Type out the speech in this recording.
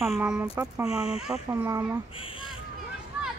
Мама, папа, мама, папа, мама.